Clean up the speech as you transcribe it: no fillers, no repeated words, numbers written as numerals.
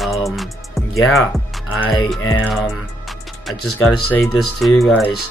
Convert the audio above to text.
Yeah, I just gotta say this to you guys.